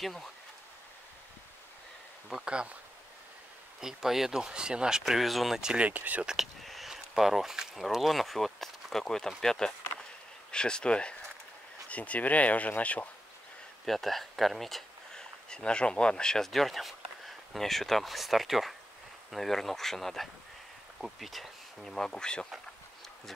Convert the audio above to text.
Кину быкам. И поеду, сенаж привезу на телеге все-таки. Пару рулонов. И вот какое там 5-6 сентября я уже начал 5 кормить сенажом. Ладно, сейчас дернем. Мне еще там стартер навернувший надо купить. Не могу все.